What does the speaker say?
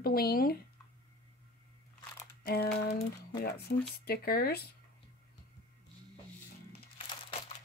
Bling. And we got some stickers.